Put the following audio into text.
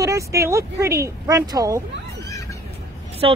They look pretty rental. So